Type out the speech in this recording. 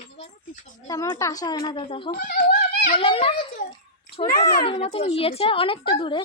তেমন একটা আসা হয় না। তো দেখো, বললাম না ছোট নদীর মতন গিয়েছে অনেকটা দূরে।